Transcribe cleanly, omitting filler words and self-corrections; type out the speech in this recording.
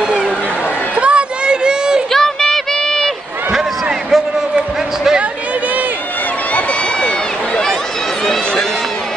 Come on, Navy! Go Navy! Tennessee, Villanova, Penn State. Go Navy!